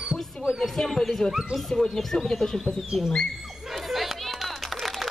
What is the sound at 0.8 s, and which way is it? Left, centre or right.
Speech, left.